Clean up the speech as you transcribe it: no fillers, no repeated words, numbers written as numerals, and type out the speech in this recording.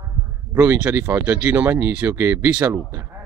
Provincia di Foggia, Gino Magnisio che vi saluta.